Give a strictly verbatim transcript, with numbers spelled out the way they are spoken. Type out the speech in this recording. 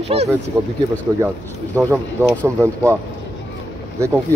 En fait, c'est compliqué parce que regarde, dans, dans Psaume vingt-trois, vous avez compris?